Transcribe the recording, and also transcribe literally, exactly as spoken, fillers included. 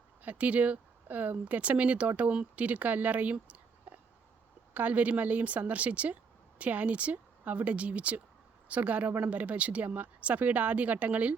തിരു ഗെത്സമേനി തോട്ടവും തിരുക്കല്ലറയും കാൽവരിമലയും സന്ദർശിച്ച് ധ്യാനിച്ച് അവിടെ ജീവിച്ചു. സ്വർഗാരോപണം വരെ പരിശുദ്ധ അമ്മ സഭയുടെ ആദ്യഘട്ടങ്ങളിൽ.